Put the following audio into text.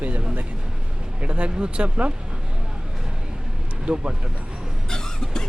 পেয়ে যাবেন। দেখেন, এটা থাকবে হচ্ছে আপনার দোপাট্টাটা।